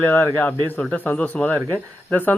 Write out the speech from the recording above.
தான் இருக்கு அப்படின்னு சொல்லிட்டு சந்தோஷமா தான் இருக்கு. இந்த.